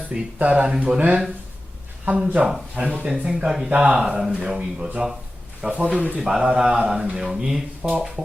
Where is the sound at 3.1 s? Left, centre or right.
Centre.